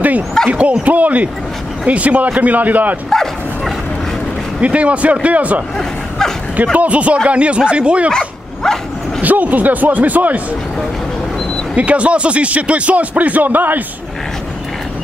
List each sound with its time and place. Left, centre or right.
0.5 s speech: right
3.1 s dog: centre
4.6 s speech: right
5.8 s a sound: centre
6.8 s speech: right
8.1 s dog: centre
9.2 s speech: right
11.7 s speech: right